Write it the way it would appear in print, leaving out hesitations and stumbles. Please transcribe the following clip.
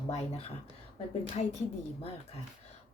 ใบนะคะ มันเป็นไพ่ที่ดีมากค่ะ